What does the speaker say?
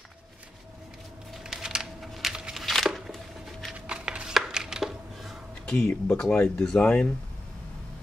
Key backlight design.